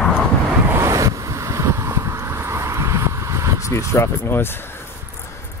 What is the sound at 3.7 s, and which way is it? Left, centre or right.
Speech, left.